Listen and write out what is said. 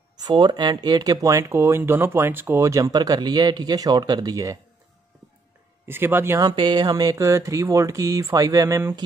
4 and 8 के point को, इन दोनों पॉइंट्स को जंपर कर लिया है, ठीक है, शॉर्ट कर दिया है। इसके बाद यहाँ पे हम एक 3 वोल्ट की 5 mm की।